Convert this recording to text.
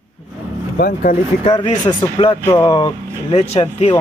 Van a calificar, dice, su plato leche antigua.